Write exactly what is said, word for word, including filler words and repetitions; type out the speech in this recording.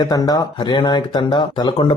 తండా, హర్యానాయక్ తండా, తలకొండ.